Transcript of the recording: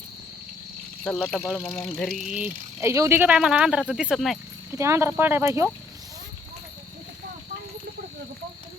चल आता बाळू मामा घरी. ए, येऊ दे ग बाय मला, आंध्राचं दिसत नाही. किती आंध्रा पडाय बाय ह्यो.